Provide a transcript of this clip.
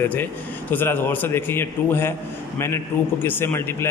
थे। तो ज़रा गौर से देखें, ये 2 है, मैंने 2 को किससे मल्टीप्लाई।